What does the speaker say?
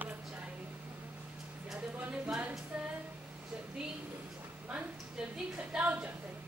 चाही। ज्यादा बोलने वाले से मन जल्दी खट्टा हो जाता है।